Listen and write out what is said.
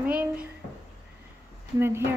In. And then here.